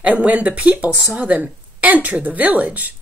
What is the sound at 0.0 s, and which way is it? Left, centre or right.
A woman's voice, right.